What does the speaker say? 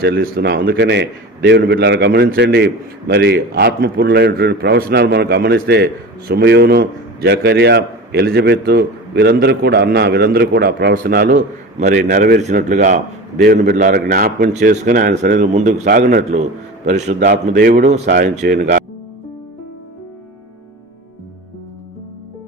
చెల్లిస్తున్నాం. అందుకనే దేవుని బిడ్డలారా గమనించండి. మరి ఆత్మపూర్ణులైనటువంటి ప్రవచనాలు మనం గమనిస్తే సుమెయోను, జెకర్యా, ఎలిజబెత్ వీరందరూ కూడా, అన్న వీరందరూ కూడా ప్రవచనాలు మరి నెరవేర్చినట్లుగా దేవుని బిడ్డలారా జ్ఞాపకం చేసుకుని ఆయన సన్నిధిలో ముందుకు సాగినట్లు పరిశుద్ధాత్మ దేవుడు సాయం చేయనుగా.